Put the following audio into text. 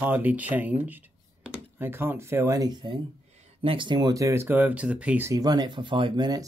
Hardly changed. I can't feel anything. Next thing we'll do is go over to the PC, run it for 5 minutes.